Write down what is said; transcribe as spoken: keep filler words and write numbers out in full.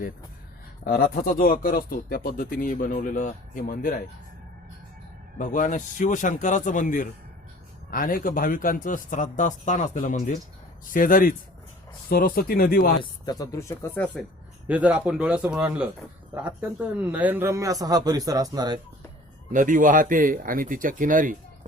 रथाचा जो आकार असतो त्या पद्धतीने बनवलेलं हे मंदिर आहे. भगवान शिवशंकराचं मंदिर, अनेक भाविकांचं श्रद्धास्थान असलेलं मंदिर. शेजारीच सरस्वती नदी वाह, त्याचं दृश्य कसं असेल हे जर आपण डोळ्यासमोर आणलं तर अत्यंत नयनरम्य असा हा परिसर असणार आहे. नदी वाहते आणि तिच्या किनारी.